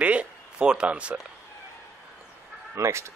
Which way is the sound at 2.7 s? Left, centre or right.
Right.